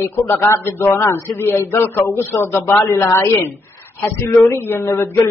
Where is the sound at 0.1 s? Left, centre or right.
Left.